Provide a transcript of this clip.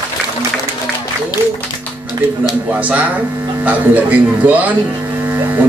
Waktu nanti bulan puasa tak golek nggon.